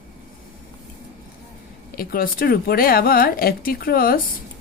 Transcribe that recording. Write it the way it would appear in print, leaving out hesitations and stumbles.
এই ক্রসটির উপরে আবার একটি ক্রস।